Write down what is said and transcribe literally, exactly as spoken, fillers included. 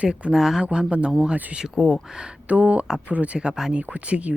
했구나 하고 한번 넘어가 주시고, 또 앞으로 제가 많이 고치기